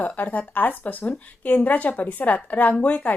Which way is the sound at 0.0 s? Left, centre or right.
Left.